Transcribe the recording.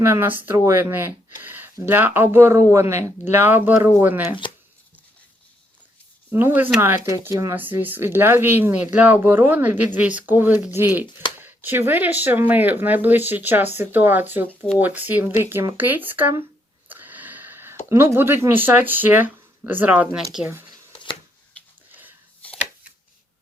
Настроєний для оборони, для оборони. Ну, ви знаєте, які в нас для війни, для оборони від військових дій. Чи вирішимо ми в найближчий час ситуацію по цим диким кицькам? Ну, будуть мішати ще зрадники.